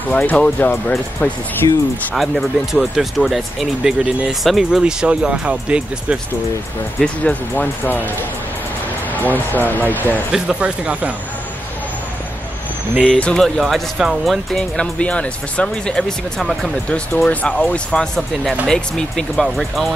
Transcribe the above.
Like, told y'all, bro, this place is huge. I've never been to a thrift store that's any bigger than this. Let me really show y'all how big this thrift store is, bro. This is just one side. One side like that. This is the first thing I found. Mid. So look, y'all, I just found one thing, and I'm gonna be honest. For some reason, every single time I come to thrift stores, I always find something that makes me think about Rick Owens.